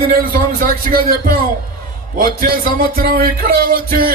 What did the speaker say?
ఆంజనేయుల స్వామి సాక్షిగా చెప్పాం, వచ్చే సంవత్సరం ఇక్కడే వచ్చి.